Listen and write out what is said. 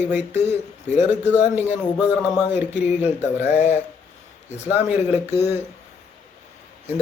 வைத்து பிறருக்கு தான் நீங்கள் உபகரணமாக இருக்கிறீர்கள் தவிர இஸ்லாமியர்களுக்கு இந்த.